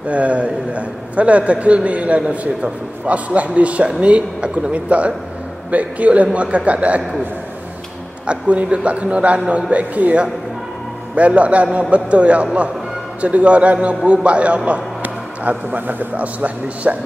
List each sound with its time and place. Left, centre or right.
0.1 s a man's voice: right
8.3 s a man's voice: right